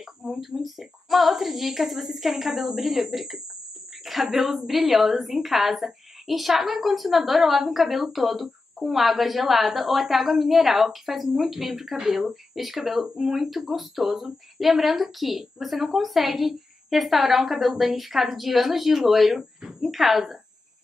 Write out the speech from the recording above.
Muito, muito seco. Uma outra dica, se vocês querem cabelos brilhosos em casa, enxaguem o condicionador ou lavem o cabelo todo com água gelada ou até água mineral, que faz muito bem pro cabelo, deixa o cabelo muito gostoso. Lembrando que você não consegue restaurar um cabelo danificado de anos de loiro em casa.